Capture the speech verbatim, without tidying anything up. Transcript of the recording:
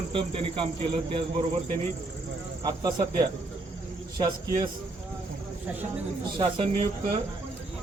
Term त्यांनी काम केलं. त्याचबरोबर त्यांनी आत्ता सध्या शासकीय शासन नियुक्त.